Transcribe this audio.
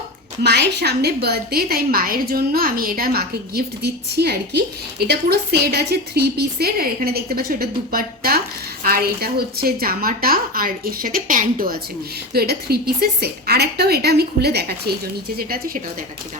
মায়ের সামনে বার্থডে, তাই মায়ের জন্য আমি এটা মাকে গিফট দিচ্ছি আর কি। এটা পুরো সেট আছে 3 পিসের। আর এখানে দেখতে পাচ্ছ এটা দুপাট্টা, আর এটা হচ্ছে জামাটা, আর এর সাথে প্যান্টও আছে। তো এটা 3 পিসের সেট। আর একটাও এটা আমি খুলে দেখাচ্ছি, এই যে নিচে যেটা আছে সেটাও দেখাচ্ছি।